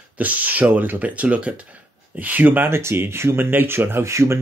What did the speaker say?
the show a little bit to look at humanity and human nature and how human